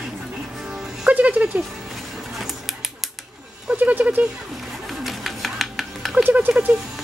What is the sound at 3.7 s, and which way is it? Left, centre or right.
Speech, centre.